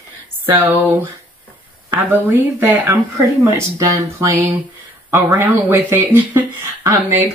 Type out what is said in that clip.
So I believe that I'm pretty much done playing around with it. I may